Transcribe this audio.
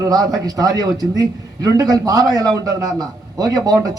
రాధాకి star వచ్చింది, ఈ రెండు కలిపి ఆరా ఎలా ఉంటుంది నాన్న? ఓకే బాగుంటుంది.